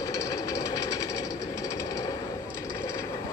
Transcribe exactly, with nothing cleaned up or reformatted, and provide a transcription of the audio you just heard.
(no speech)